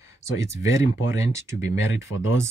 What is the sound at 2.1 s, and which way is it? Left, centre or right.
Speech, left.